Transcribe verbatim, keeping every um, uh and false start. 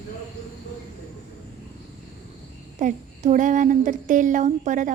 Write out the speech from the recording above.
तर थोड्या वेळानंतर तेल लावून परत.